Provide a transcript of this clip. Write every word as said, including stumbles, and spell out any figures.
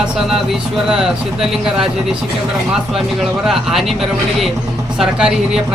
ಸಿಂಹಾಸನಾಧೀಶ್ವರ ಸಿದ್ಧಲಿಂಗ ರಾಜದೇಶಿಕೇಂದ್ರ ಮಹಾಸ್ವಾಮಿಗಳವರ ಆನೆ ಮೆರವಣಿಗೆ ಸರ್ಕಾರಿ ಹಿರಿಯ.